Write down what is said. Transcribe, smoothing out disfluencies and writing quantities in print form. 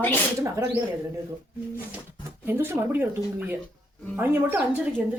6 மணிக்கு அகராதியே கிடையாது ரெண்டு பேருக்கும். எந்திரிச்சு மறுபடியும் வேற தூங்குவீங்க. அவங்க மட்டும் 5:30க்கு.